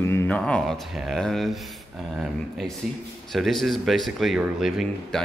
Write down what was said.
Not have AC. So this is basically your living